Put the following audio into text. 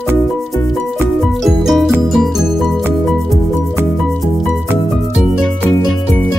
(no speech)